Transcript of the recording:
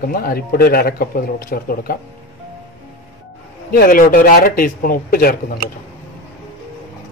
അരിപ്പൊടി ഒരു അര കപ്പ് അതിലോട്ട് ചേർത്ത് കൊടുക്കാം. ഇനി അതിലോട്ട് ഒരു അര ടീസ്പൂൺ ഉപ്പ് ചേർക്കുന്നുണ്ട് കേട്ടോ.